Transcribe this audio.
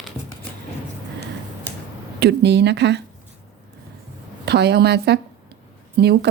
จุดนี้นะคะ ถอยออกมาสัก นิ้ว